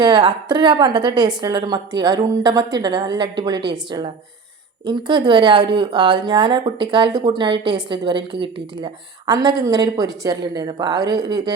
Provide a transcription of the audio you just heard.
അത്ര ആ പണ്ടത്തെ ടേസ്റ്റിലുള്ളൊരു മത്തി, ഒരു ഉണ്ടമത്തി ഉണ്ടല്ലോ, നല്ല അടിപൊളി ടേസ്റ്റുള്ള. എനിക്ക് ഇതുവരെ ആ ഒരു ഞാൻ കുട്ടിക്കാലത്ത് കൂട്ടുന്ന ആ ടേസ്റ്റ് ഇതുവരെ എനിക്ക് കിട്ടിയിട്ടില്ല. അന്നൊക്കെ ഇങ്ങനെ ഒരു പൊരിച്ചേരലുണ്ടായിരുന്നു. അപ്പോൾ ആ ഒരു.